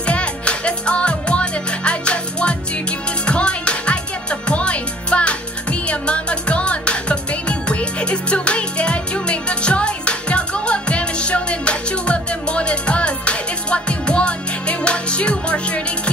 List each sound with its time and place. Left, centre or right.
0.0 s music: left